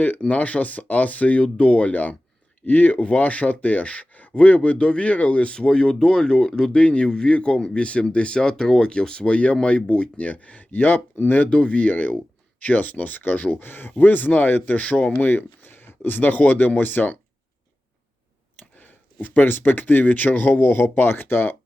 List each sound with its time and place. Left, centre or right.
0.2 s speech: left
5.5 s speech: left
6.7 s speech: left
7.1 s speech: left
7.3 s speech: left
10.2 s speech: left
11.4 s speech: left
14.0 s speech: left
14.8 s speech: left
15.3 s speech: left
19.2 s speech: left